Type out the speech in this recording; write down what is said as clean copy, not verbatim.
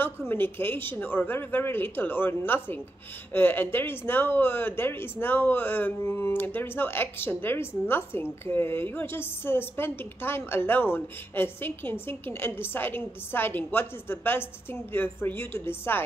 Communication, or very, very little or nothing, and there is no action, there is nothing. You are just spending time alone and thinking, thinking and deciding, deciding what is the best thing for you to decide.